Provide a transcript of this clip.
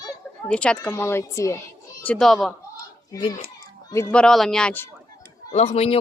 Дівчатка молодці. Чудово. Відборола м'яч. Логвинюк.